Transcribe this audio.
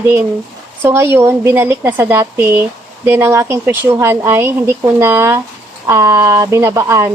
Din. So ngayon, binalik na sa dati. Then ang aking presyuhan ay hindi ko na binabaan.